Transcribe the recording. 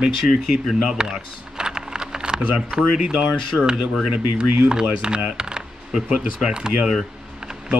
Make sure you keep your nut blocks, because I'm pretty darn sure that we're going to be reutilizing that. We put this back together, but